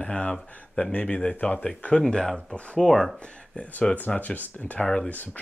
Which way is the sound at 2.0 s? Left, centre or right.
Centre.